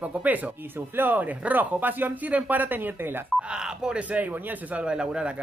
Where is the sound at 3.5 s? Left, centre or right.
Centre.